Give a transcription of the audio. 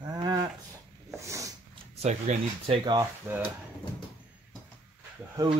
That. Looks like we're gonna need to take off the hose.